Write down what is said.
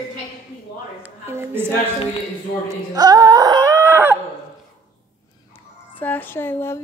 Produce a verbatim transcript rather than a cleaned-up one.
Technically water, so how I love you, It's Sasha. actually absorbed into the Ah! Sasha, I love you.